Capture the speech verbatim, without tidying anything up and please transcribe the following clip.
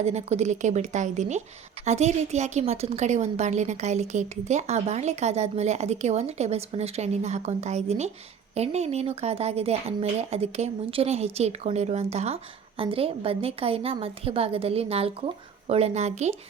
ಅದನ್ನು ಕುದಿಲಿಕ್ಕೆ ಬಿಡ್ತಾ ಇದ್ದೀನಿ. ಅದೇ ರೀತಿಯಾಗಿ ಮತ್ತೊಂದು ಕಡೆ ಒಂದು ಬಾಣಲಿನ ಕಾಯಲಿಕ್ಕೆ ಇಟ್ಟಿದ್ದೆ. ಆ ಬಾಣಲಿ ಕಾದಾದಮೇಲೆ ಅದಕ್ಕೆ ಒಂದು ಟೇಬಲ್ ಸ್ಪೂನಷ್ಟು ಎಣ್ಣೆನ ಹಾಕ್ಕೊತಾ ಇದ್ದೀನಿ. ಎಣ್ಣೆ ಇನ್ನೇನು ಕಾದಾಗಿದೆ ಅಂದಮೇಲೆ ಅದಕ್ಕೆ ಮುಂಚೆನೇ ಹೆಚ್ಚಿ ಇಟ್ಕೊಂಡಿರುವಂತಹ ಅಂದರೆ ಬದನೆಕಾಯಿನ ಮಧ್ಯಭಾಗದಲ್ಲಿ ನಾಲ್ಕು ಒಳನಾಗಿ.